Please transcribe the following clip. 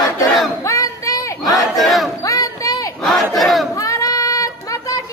Vande Mataram, Vande Mataram, Bharat Mata.